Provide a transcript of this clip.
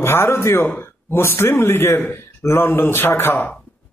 ভারতীয় মুসলিম লীগের লন্ডন শাখা।